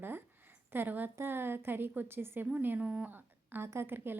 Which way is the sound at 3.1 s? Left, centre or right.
Right.